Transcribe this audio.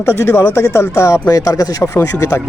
যদি ভালো থাকে তাহলে তা আপনার তার কাছে সবসময় সুখী থাকবে।